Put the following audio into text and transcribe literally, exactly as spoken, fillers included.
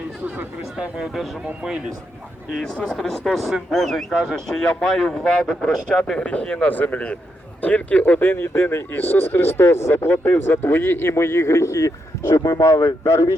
Ісуса Христа ми одержимо милість. І Ісус Христос, Син Божий, каже, що я маю владу прощати гріхи на землі. Тільки один єдиний Ісус Христос заплатив за твої і мої гріхи, щоб ми мали дар.